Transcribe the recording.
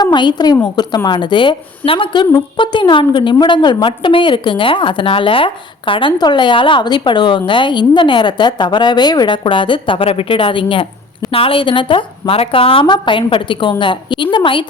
மைத்ரி முகூர்த்தமானது நமக்கு 34 நிமிடங்கள் மட்டுமே இருக்குங்க. அதனால கடன் தொல்லையால் அவதிப்படுபவங்க இந்த நேரத்தை தவறவே விடக்கூடாது, தவற விட்டுடாதீங்க. நாளைய தினத்தை மறக்காம பயன்படுத்திக்கோங்க. இந்த மைத்ரி.